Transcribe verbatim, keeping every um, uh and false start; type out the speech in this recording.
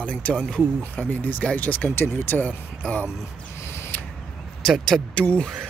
Arlington, who, I mean, these guys just continue to, um, to, to do.